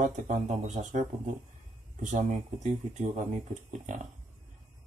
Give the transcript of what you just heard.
Tekan tombol subscribe untuk bisa mengikuti video kami berikutnya.